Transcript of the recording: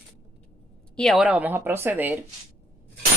Y ahora vamos a proceder.